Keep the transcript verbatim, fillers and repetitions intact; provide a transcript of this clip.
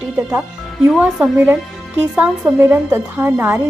તથા યુવા સંમેલન, કિસાન સંમેલન તથા નારી.